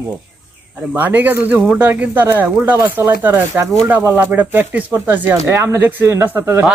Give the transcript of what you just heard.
আরে মানে কে তুই হুন্ডার কিনতারে উল্টা বাস চালাইতারে, আমি উল্টা পারলাম, এটা প্র্যাকটিস করতেছি আমি। আপনি দেখছেন রাস্তাতে?